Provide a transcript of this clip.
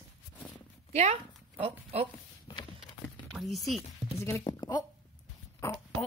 Yeah? Oh, oh. What do you see? Is it gonna... Oh, oh, oh.